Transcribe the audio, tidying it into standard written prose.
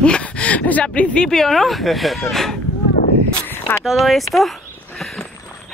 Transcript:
O sea, al principio, ¿no? A todo esto.